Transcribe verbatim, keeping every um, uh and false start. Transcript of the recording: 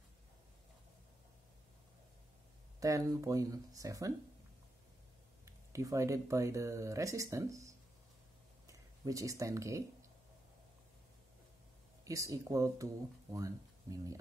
ten point seven divided by the resistance, which is ten K, is equal to one milliamp.